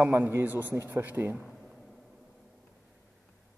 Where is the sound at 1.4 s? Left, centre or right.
Centre.